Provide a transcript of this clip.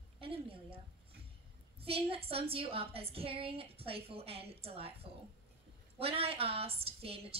And Amelia. Finn sums you up as caring, playful and delightful. When I asked Finn to